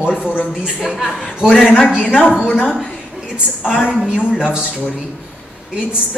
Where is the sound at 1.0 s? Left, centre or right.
Centre.